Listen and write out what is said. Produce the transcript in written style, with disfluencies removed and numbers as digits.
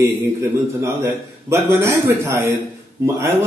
Increments and all that. But when I retired, I